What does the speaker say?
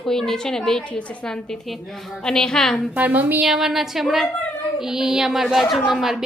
કોઈની છે ને બેઠી છે શાંતિથી. અને હા, મારા મમ્મી આવવાના છે હમણાં. એ અહીંયા મારા બાજુમાં મારા.